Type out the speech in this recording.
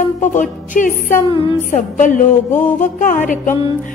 पवोच्छिस्सं सब्बलोगोवकारकं।